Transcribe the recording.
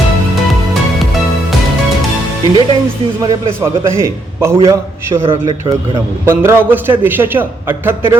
India times न्यूजमध्ये आपले स्वागत आहे. पाहूया शहरातल्या ठळक घडामोडी. 15 ऑगस्ट या देशाच्या 78व्या.